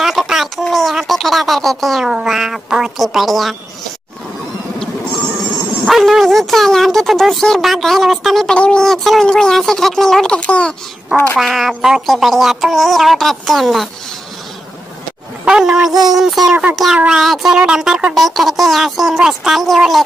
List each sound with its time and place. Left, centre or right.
0.0 s a sound: centre
2.1 s speech: centre
5.9 s speech: centre
11.3 s speech: centre
15.4 s speech: centre
15.9 s child singing: right
16.2 s speech: centre